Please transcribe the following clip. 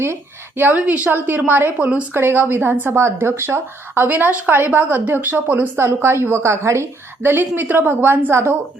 यावेळी विशाल तिरमारे, पलूस कडेगाव विधानसभा अध्यक्ष, अविनाश काळीबाग, अध्यक्ष, पलूस तालुका युवक आघाडी, दलित मित्र भगवान जाधव.